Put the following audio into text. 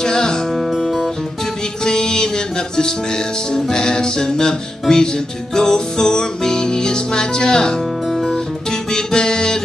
Job to be cleaning up this mess, and that's enough reason to go for me. It's my job to be better.